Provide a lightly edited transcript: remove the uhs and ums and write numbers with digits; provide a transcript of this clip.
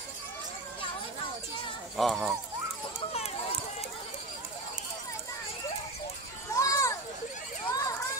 啊好。